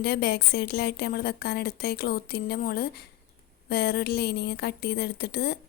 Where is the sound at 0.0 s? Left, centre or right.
Left.